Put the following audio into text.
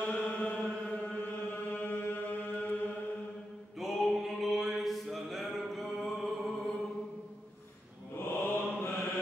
Domnului să ne rugăm. Doamne,